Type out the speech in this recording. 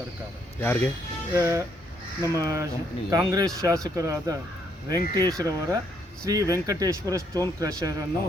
ಸರ್ಕಾರ. ಯಾರಿಗೆ? ನಮ್ಮ ಕಾಂಗ್ರೆಸ್ ಶಾಸಕರಾದ ವೆಂಕಟೇಶ್ರವರ ಶ್ರೀ ವೆಂಕಟೇಶ್ವರ ಸ್ಟೋನ್ ಕ್ರಷರನ್ನು.